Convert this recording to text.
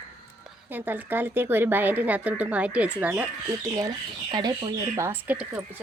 ഞാൻ തൽക്കാലത്തേക്ക് ഒരു ബൈൻഡിനകത്തോട്ട് മാറ്റി വെച്ചതാണ്. എന്നിട്ട് ഞാൻ കടയിൽ പോയി ഒരു ബാസ്ക്കറ്റൊക്കെ ഒപ്പിച്ച്.